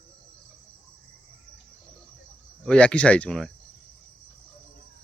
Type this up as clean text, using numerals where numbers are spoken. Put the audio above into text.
ওই একই সাইজ মনে হয়।